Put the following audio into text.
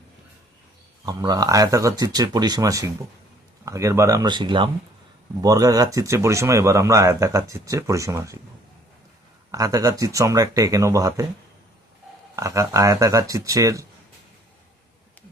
আমরা আয়তাকার চিত্রের পরিসীমা শিখব। আগের বারে আমরা শিখলাম বর্গাকার চিত্রের পরিসীমা, এবার আমরা আয়তাকার চিত্রের পরিসীমা শিখব। আয়তাকার চিত্র আমরা একটা এঁকে নেবো হাতে। আয়তাকার চিত্রের।